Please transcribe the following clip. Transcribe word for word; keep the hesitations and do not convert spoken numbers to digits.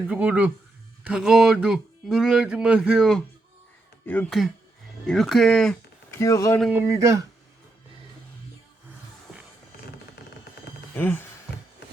쪽으로 다가와도 놀라지 마세요. 이렇게 이렇게 기어가는 겁니다. 응.